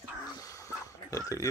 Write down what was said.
Heter.